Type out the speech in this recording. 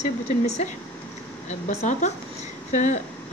وتنمسح ببساطة.